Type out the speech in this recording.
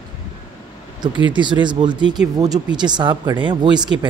तो कीर्ति सुरेश बोलती है कि वो जो पीछे सांप खड़े हैं वो इसके।